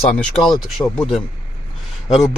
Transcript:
Самі шкали, так що будемо робити.